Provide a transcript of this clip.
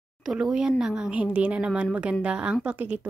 Tuluyan na ngang hindi na naman maganda ang pakikitungo.